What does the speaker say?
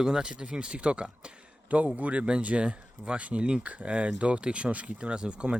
Oglądacie ten film z TikToka, to u góry będzie właśnie link do tej książki, tym razem w komentarzu.